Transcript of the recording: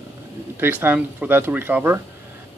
It takes time for that to recover.